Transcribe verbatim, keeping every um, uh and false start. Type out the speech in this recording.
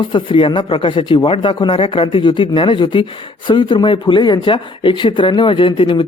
समस्त स्त्रियांना प्रकाशाची वाट दाखवणाऱ्या क्रांतीज्योती, ज्ञानज्योती सावित्रीमाई फुले यांच्या एकशे त्र्याण्णव जयंतीनिमित्त.